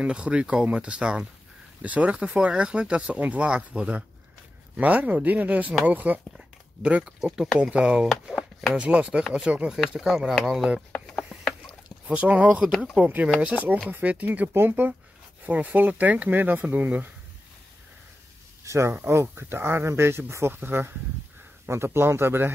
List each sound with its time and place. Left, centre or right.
0.0 s speech: centre
6.3 s dog: centre
7.3 s speech: centre
8.1 s a sound: centre
8.7 s speech: centre
9.7 s speech: centre
11.3 s a sound: centre
12.1 s speech: centre
18.6 s speech: right